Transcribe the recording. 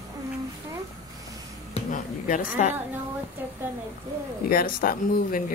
No, you gotta stop. I don't know what they're gonna do. You gotta stop moving.